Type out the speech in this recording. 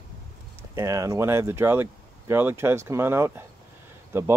And when I have the garlic chives come on out, the